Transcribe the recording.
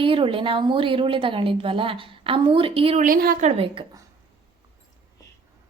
ಈರುಳ್ಳಿ, ನಾವು 3 ಈರುಳ್ಳಿ ತಗೊಂಡಿದ್ವಲ್ಲ, ಆ 3 ಈರುಳ್ಳಿನ ಹಾಕೊಳ್ಬೇಕು.